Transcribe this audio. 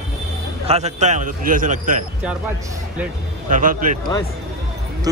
खा सकता है, मतलब तुझे ऐसे लगता है? 4-5 प्लेट. 4-5 प्लेट. बस.